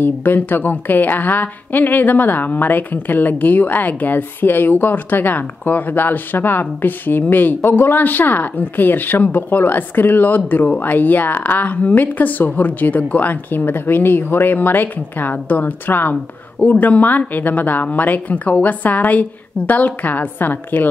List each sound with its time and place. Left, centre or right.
0.0 s a woman's voice: left